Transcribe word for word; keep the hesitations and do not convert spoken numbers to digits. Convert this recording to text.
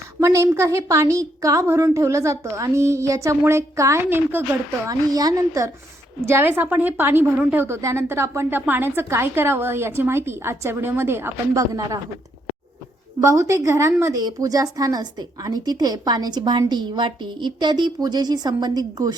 मग नेमकं हे पाणी का भरून ठेवलं जातं आणि याच्यामुळे काय नेमकं घडतं आणि यानंतर ज्यावेळेस आपण हे पाणी भरून ठेवतो त्यानंतर आपण त्या पाण्याचं काय करावं याची माहिती आजच्या व्हिडिओमध्ये आपण बघणार आहोत. बहुतेक घरांमध्ये पूजास्थान असते आणि तिथे पाण्याची भांडी, वाटी इत्यादी पूजेशी संबंधित गोष्टी.